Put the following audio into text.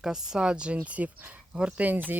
Саджанців гортензії.